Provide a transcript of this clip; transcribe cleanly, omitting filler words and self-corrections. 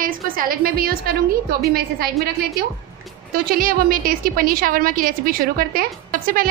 इसको सैलेड में भी यूज़ करूँगी, तो अभी मैं इसे साइड में रख लेती हूँ। तो चलिए अब हम ये टेस्टी पनीर शावरमा की रेसिपी शुरू करते हैं। सबसे पहले